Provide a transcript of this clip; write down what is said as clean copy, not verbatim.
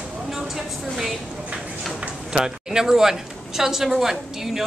No tips for me. Time. Number one. Challenge number one. Do you know